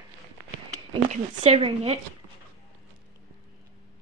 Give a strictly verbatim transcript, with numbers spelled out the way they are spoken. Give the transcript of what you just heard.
And considering it.